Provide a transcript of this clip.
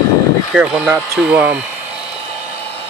Be careful not to.